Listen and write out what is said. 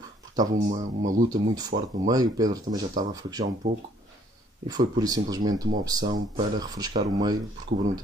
Porque estava uma luta muito forte no meio, o Pedro também já estava a fraquejar um pouco, e foi pura e simplesmente uma opção para refrescar o meio, porque o Bruno